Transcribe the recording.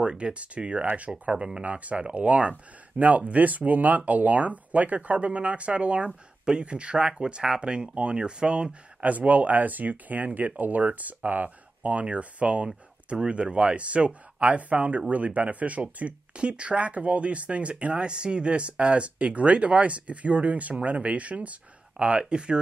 It gets to your actual carbon monoxide alarm. Now, this will not alarm like a carbon monoxide alarm, but you can track what's happening on your phone, as well as you can get alerts on your phone through the device. So I found it really beneficial to keep track of all these things, and I see this as a great device if you are doing some renovations, if you're